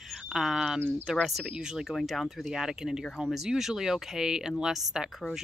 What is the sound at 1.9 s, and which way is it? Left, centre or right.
Speech, centre.